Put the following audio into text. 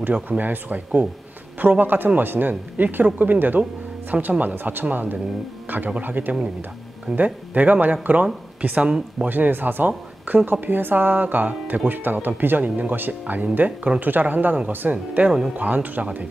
우리가 구매할 수가 있고, 프로바 같은 머신은 1kg급인데도 3천만 원, 4천만 원 되는 가격을 하기 때문입니다. 근데 내가 만약 그런 비싼 머신을 사서 큰 커피 회사가 되고 싶다는 어떤 비전이 있는 것이 아닌데 그런 투자를 한다는 것은 때로는 과한 투자가 되기도